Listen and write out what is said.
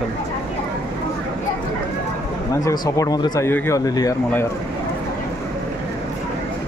मान्छेको सपोर्ट मात्रै चाहियो कि अलिअलि यार मलाई यार।